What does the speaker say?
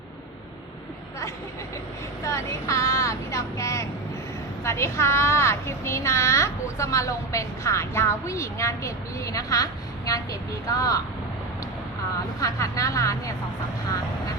สวัสดีค่ะ พี่ดำแกล้ง สวัสดีค่ะ คลิปนี้นะกูจะมาลงเป็นขายาวผู้หญิงงานเกรดบีนะคะ งานเกรดบีก็ ลูกค้าคัดหน้าร้านเนี่ย2-3 ครั้งนะ